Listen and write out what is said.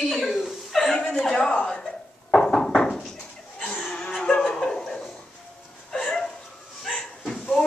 You. Even the dog.